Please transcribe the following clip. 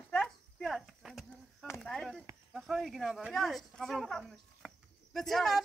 بس بیار. بخوای گناه داره. بیارش. بچه.